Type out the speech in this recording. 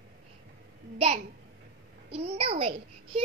Then, in the way, he